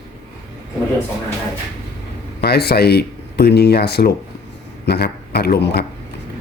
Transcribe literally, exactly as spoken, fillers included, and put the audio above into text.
คือมันเลื่อนสองหน้าได้ ไว้ใส่ปืนยิงยาสลบนะครับ อัดลมครับ